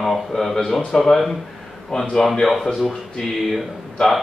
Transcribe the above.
Auch versionsverwalten. Und so haben wir auch versucht, die Daten